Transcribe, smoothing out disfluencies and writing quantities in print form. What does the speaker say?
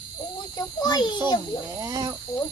โอ้ยจะพ่อย ส่งแล้ว โอ้ย